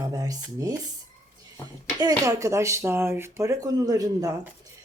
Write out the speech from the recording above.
Berabersiniz. Evet arkadaşlar, para konularında.